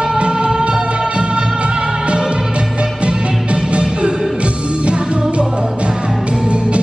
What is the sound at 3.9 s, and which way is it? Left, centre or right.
Music, right.